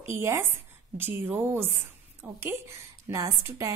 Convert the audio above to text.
ES zeros. Okay, next 10.